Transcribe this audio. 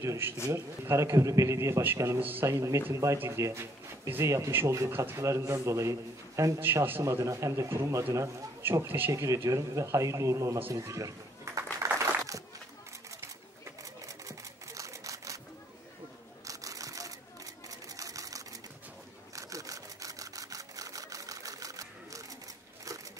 Dönüştürüyor. Karaköprü Belediye Başkanımız Sayın Metin Baydilli'ye bize yapmış olduğu katkılarından dolayı hem şahsım adına hem de kurum adına çok teşekkür ediyorum ve hayırlı uğurlu olmasını diliyorum.